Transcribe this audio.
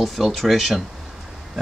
Filtration.